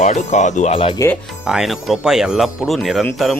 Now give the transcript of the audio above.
కాదు. అలాగే ఆయన కృప ఎల్లప్పుడూ నిరంతరం.